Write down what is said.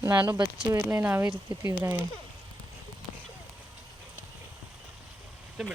નાનું બચ્ચું એટલે એને આવી રીતે પીવરાય.